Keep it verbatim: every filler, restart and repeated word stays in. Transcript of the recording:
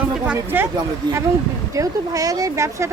পাচ্ছে। এবং যেহেতু ভাইয়াদের ব্যবসাটা।